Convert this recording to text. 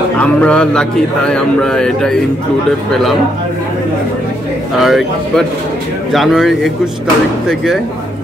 আমরা লাকি, তাই আমরা এটা ইনক্লুডেড পেলাম। আর বাট জানুয়ারি 21 তারিখ থেকে।